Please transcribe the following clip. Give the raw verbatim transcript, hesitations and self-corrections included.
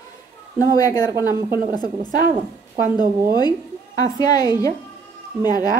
No me voy a quedar con, la, con los brazos cruzados. Cuando voy hacia ella, me agarro.